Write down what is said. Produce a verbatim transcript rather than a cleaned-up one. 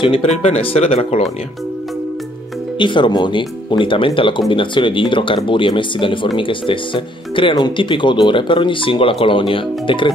Per il benessere della colonia. I feromoni, unitamente alla combinazione di idrocarburi emessi dalle formiche stesse, creano un tipico odore per ogni singola colonia, decretando.